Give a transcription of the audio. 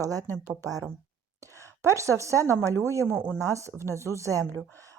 Туалетним папером. Перш за все намалюємо у нас внизу землю.